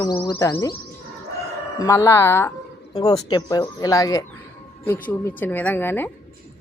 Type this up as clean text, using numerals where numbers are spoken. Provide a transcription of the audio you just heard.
ఊగుతుంది. మళ్ళా ఇంకో స్టెప్ ఇలాగే మీకు చూపించిన విధంగానే.